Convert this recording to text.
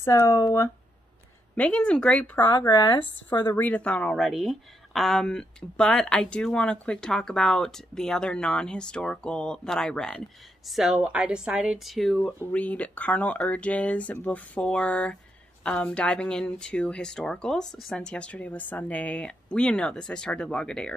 So, making some great progress for the readathon already. But I do want to quick talk about the other non-historical that I read. So I decided to read Carnal Urges before diving into historicals, since yesterday was Sunday. Well, you know this, I started the vlog a day